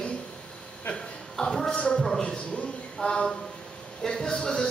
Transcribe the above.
A person approaches me. If this was a